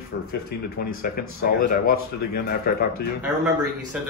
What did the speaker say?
For 15 to 20 seconds solid. I watched it again after I talked to you. I remember you said.